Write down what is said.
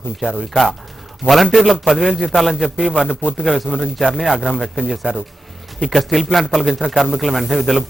ఇక వాలంటీర్లకు 10,000 జీతాలని చెప్పి వారిని పూర్తిగా విస్మరించారని ఆగ్రహం వ్యక్తం చేశారు. ఇక స్టీల్ ప్లాంట్ తొలగించిన కార్మికులు వెంటనే విధులకు